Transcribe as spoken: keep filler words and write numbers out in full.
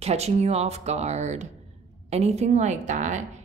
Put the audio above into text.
catching you off guard, anything like that.